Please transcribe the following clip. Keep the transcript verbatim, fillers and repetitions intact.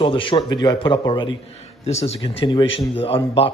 Saw the short video I put up already. This is a continuation of the unboxing.